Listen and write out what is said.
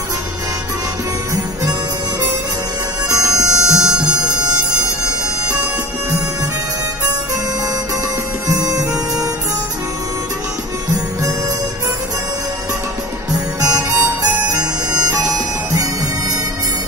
(no speech)